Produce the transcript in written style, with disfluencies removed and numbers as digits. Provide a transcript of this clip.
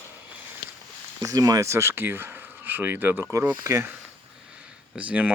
Знімається шків, що йде до коробки. Знімається.